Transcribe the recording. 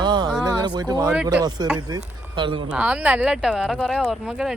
അതിലെങ്ങനെ പോയിട്ട് മാറിക്കൂടെ ബസ് കയറിയിട്ട് അവിടെ. ആ, നല്ല കേട്ടോ, വേറെ കൊറേ ഓർമ്മകളുണ്ട്.